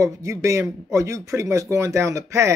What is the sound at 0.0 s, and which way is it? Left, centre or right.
Speech, right.